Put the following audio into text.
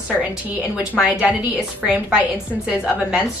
Uncertainty in which my identity is framed by instances of immense